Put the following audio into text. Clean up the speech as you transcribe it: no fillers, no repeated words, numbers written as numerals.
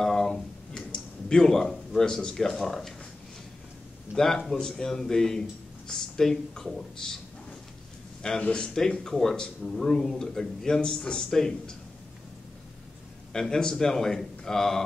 Beulah versus Gephart. That was in the state courts. And the state courts ruled against the state. And incidentally,